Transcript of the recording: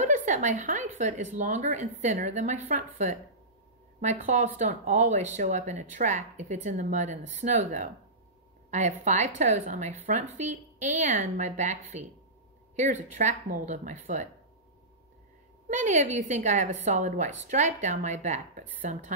Notice that my hind foot is longer and thinner than my front foot. My claws don't always show up in a track if it's in the mud and the snow, though. I have 5 toes on my front feet and my back feet. Here's a track mold of my foot. Many of you think I have a solid white stripe down my back, but sometimes